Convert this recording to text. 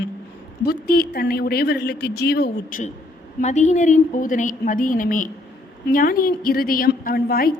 புத்தி தன்னை உடையவர்களுக்கு ஜீவ ஊற்று. மதியீனரின் போதனை மதியீனமே. ஞானியின் இருதயம் அவன் வாய்.